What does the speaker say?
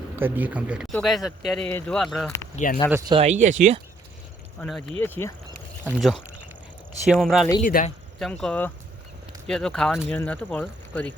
કરી દઈએ કમ્પ્લીટ. તો ગાઈસ, અત્યારે જો આપણે જ્ઞાનના રસ્તો આવી ગયા છીએ અને જઈએ છીએ. અને જો સેવ મમરા લઈ લીધા, ચમક તે તો ખાવાનું મેળ નહોતો પડ્યો કરી.